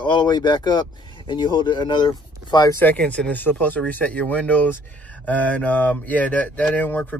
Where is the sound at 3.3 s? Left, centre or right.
Left.